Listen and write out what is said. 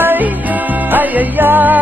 Ay, ay, ay.